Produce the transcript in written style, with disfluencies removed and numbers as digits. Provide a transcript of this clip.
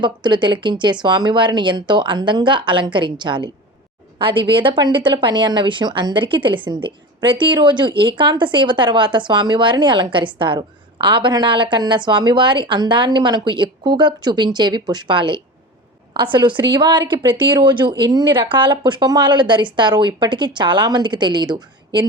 భక్తులు తిలకించే స్వామివారిని ఎంతో అందంగా అలంకరించాలి. అది వేద పండితుల పని అన్న విషయం అందరికీ తెలిసిందే. ప్రతిరోజు ఏకాంత సేవ తర్వాత స్వామివారిని అలంకరిస్తారు. ఆభరణాల కన్నా స్వామివారి అందాన్ని మనకు ఎక్కువగా చూపించేవి పుష్పాలే. అసలు శ్రీవారికి ప్రతిరోజు ఎన్ని రకాల పుష్పమాలలు ధరిస్తారో ఇప్పటికీ చాలామందికి తెలియదు.